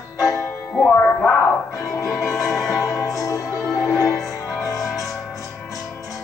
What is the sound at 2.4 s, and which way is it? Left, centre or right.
Music, centre.